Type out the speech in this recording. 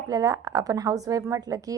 आपल्याला आपण हाऊसवाईफ म्हटलं की.